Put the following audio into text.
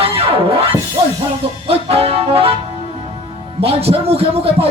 ওই হারাম, ওই মানুষের মুখে মুখে।